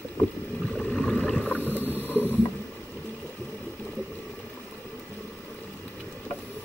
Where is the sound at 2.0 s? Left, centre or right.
Left.